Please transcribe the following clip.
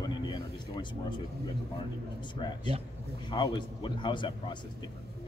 In Indiana, or just going somewhere else where you had to learn English from scratch. Yeah. How is that process different?